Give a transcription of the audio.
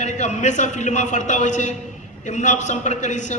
કે હંમેશા ફિલ્ડમાં ફરતા હોય છે, એમનો આપ સંપર્ક કરી.